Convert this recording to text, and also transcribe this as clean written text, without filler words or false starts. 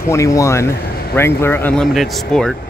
21 Wrangler Unlimited Sport.